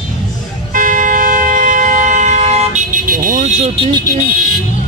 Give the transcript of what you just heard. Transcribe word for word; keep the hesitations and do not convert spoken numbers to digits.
The horns are beeping.